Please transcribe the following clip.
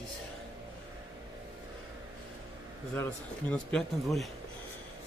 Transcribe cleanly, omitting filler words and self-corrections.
Зараз мінус 5 на дворі.